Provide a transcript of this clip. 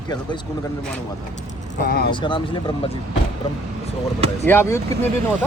KIA था तो इस कुंड का निर्माण हुआ था। इसका नाम इसलिए ब्रह्मा जी ब्रह्म सरोवर पड़ा है। ये अभी कितने दिन होता?